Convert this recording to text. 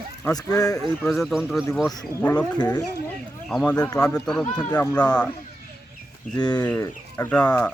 আজকে এই প্রজাতন্ত্র দিবস উপলক্ষে আমাদের ক্লাবের তরফ থেকে আমরা যে একটা